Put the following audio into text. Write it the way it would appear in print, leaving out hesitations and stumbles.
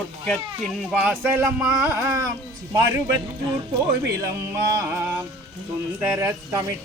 சொர்க்கத்தின் வாசலம்மா மருவத்தூர் கோவிலம்மா, சுந்தர தமிழ்.